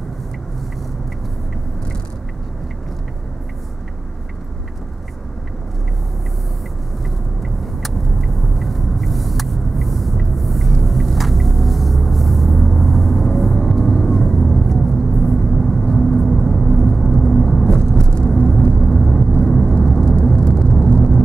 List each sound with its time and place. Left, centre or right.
7.1 s vehicle: centre